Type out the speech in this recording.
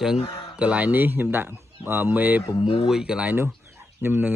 ចឹងកន្លែងនេះខ្ញុំដាក់មេ6កន្លែងនោះខ្ញុំនឹង។